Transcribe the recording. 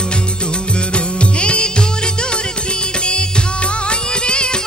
ડુંગરો. હે દૂર દૂરથી દેખાય રે.